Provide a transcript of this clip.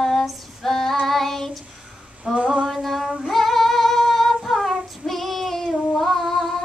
Us fight for the ramparts we won.